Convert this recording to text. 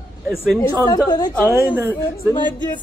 Senin çanta Sen para aynen. Senin Maddiyat.